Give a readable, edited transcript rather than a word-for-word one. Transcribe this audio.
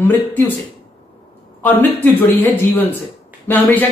मृत्यु से, और मृत्यु जुड़ी है जीवन से। मैं हमेशा।